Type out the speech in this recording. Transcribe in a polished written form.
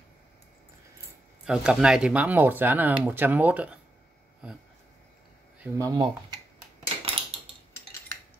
Ở cặp này thì mã 1 giá là 101 ạ. Mã 1.